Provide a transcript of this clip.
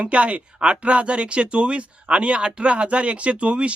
संख्या आहे 18,124 आणि या 18,124.